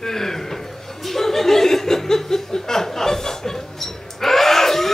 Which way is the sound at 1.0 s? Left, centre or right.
Centre.